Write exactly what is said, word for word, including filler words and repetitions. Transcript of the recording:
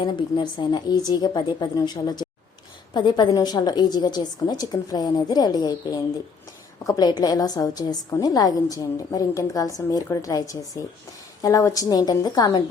అయినా బిగినర్స్ అయినా ఈజీగా పదే పది నిమిషాల్లో పదే పది నిమిషాల్లో ఈజీగా చేసుకునే చికెన్ ఫ్రై అనేది రెడీ అయిపోయింది. ఒక ప్లేట్లో ఎలా సర్వ్ చేసుకుని లాగించేయండి. మరి ఇంకెందుకు ఆలస్యం, మీరు కూడా ట్రై చేసి ఎలా వచ్చింది ఏంటనేది కామెంట్.